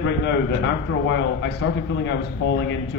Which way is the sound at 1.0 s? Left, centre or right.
Left.